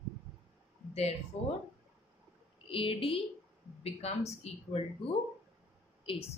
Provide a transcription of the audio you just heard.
Therefore, AD becomes equal to AC.